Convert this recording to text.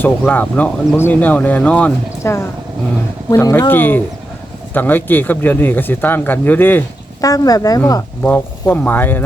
โชคลาภเนาะมันบ่มีแนวแน่นอน จ้า มื้อนี้ ตั้งแต่กี้ ตั้งแต่กี้กับเดี๋ยวนี้ก็สิต่างกันอยู่เดิ ต่างแบบใดพ่อ บอกความหมายน